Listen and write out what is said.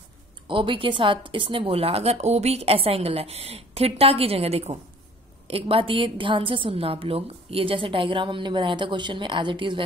OB के साथ इसने बोला अगर OB एक ऐसा एंगल है, थीटा की जगह देखो एक बात ये ध्यान से सुनना आप लोग, ये जैसे डायग्राम हमने बनाया था क्वेश्चन में as it is.